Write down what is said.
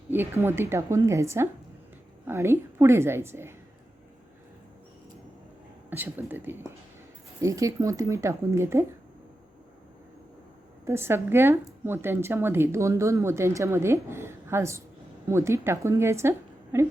एक मोती टाकून घ्यायचा आणि पुढे जायचं आहे. अशा पद्धतीने एक एक मोती मी टाकून घेते. तर सगळ्या मोत्यांच्या मध्ये, दोन दोन मोत्यांच्या मध्ये हा मोती टाकून घ्यायचा आणि.